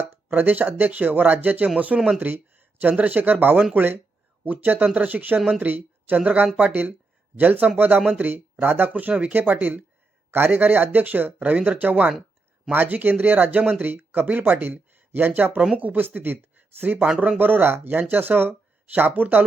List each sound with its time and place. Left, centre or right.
0.1 s speech: right
1.9 s speech: centre
2.2 s a sound: right
3.0 s a woman's voice: right